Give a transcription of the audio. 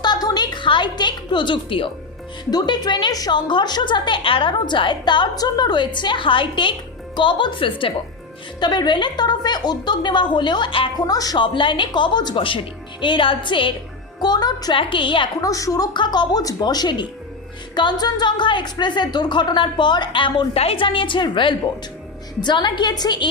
অত্যাধুনিক হাইটেক প্রযুক্তিও। দুটি ট্রেনের সংঘর্ষ যাতে এড়ানো যায় তার জন্য রয়েছে হাইটেক কবচ সিস্টেমও। তবে রেলের তরফে উদ্যোগ নেওয়া হলেও এখনও সব লাইনে কবচ বসেনি। এই রাজ্যের কোনো ট্র্যাকেই এখনো সুরক্ষা কবচ বসেনি। কাঞ্চনজঙ্ঘা এক্সপ্রেসের দুর্ঘটনার পর এমনটাই জানিয়েছে রেল বোর্ড। জানা গিয়েছে,